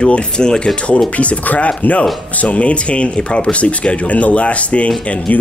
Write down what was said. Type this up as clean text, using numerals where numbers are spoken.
And feeling like a total piece of crap? No. So maintain a proper sleep schedule. And the last thing, and you